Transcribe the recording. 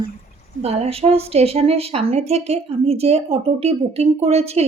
বালাসর স্টেশনের সামনে থেকে আমি যে অটোটি বুকিং করেছিলাম।